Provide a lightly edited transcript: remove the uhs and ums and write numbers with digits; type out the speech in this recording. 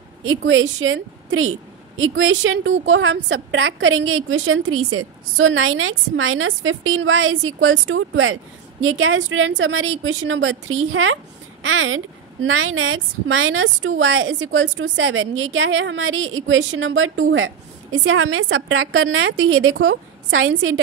Equation 3। Equation 2 को हम subtract करेंगे इक्वेशन 3 से। So 9x minus 15y is equals to 12। ये क्या है स्टूडेंट्स, हमारी इक्वेशन नंबर 3 है। And 9x minus 2y is equals to 7, ये क्या है हमारी इक्वेशन नंबर 2 है। इसे हमें सब्ट्रैक्ट करना है। तो ये देखो साइन से।